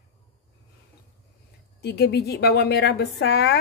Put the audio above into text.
3 biji bawang merah besar.